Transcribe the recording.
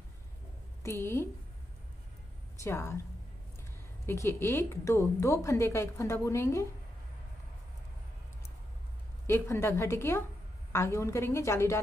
3 4। देखिए 1 2, 2 फंदे का एक फंदा बुनेंगे, एक फंदा घट गया, आगे उन करेंगे, जाली डाल।